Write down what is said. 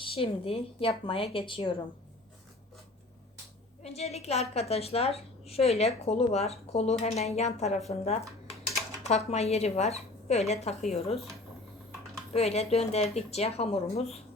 Şimdi yapmaya geçiyorum. Öncelikle arkadaşlar şöyle kolu var. Kolu hemen yan tarafında takma yeri var. Böyle takıyoruz. Böyle döndürdükçe hamurumuz